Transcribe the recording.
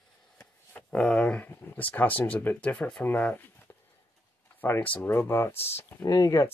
This costume's a bit different from that. Fighting some robots. And you got